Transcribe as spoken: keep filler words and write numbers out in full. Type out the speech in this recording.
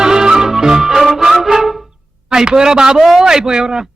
అయిపోయారా బాబో, అయిపోయారా.